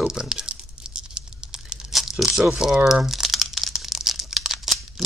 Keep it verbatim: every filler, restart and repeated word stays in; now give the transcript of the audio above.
Opened. So, so far,